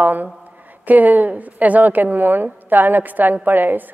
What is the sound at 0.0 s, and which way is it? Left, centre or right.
A woman's voice, right.